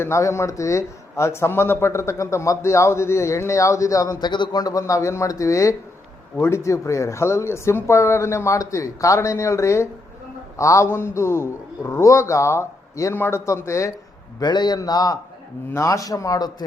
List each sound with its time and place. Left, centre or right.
0.0 s speech: left
4.2 s speech: left
10.8 s speech: left
14.4 s a man's voice: left
14.8 s speech: left
15.7 s speech: left